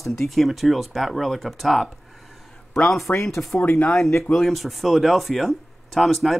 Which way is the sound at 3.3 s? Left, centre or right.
Centre.